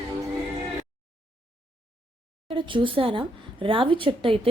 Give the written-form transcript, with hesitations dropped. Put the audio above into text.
ఇక్కడ చూసారా, రావి చెట్టు అయితే.